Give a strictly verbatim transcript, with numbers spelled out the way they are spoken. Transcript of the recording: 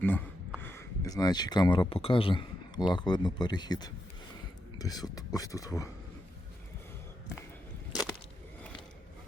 Ну, не знаю, чи камера покаже. Лак видно перехід. Десь от, ось тут. Во.